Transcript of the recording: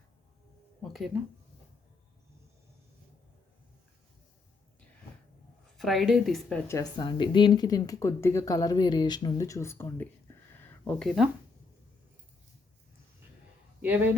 ఓకేనా? Friday dispatch చేస్తానండి. దీనికి దీనికి కొద్దిగా కలర్ వేరియేషన్ ఉంది, చూసుకోండి. ఓకేనా? ఏవైనా.